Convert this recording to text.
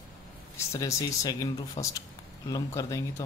इस तरह से ही second row first column कर देंगे तो।